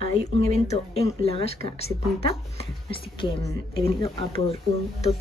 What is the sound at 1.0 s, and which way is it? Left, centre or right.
Speech, left.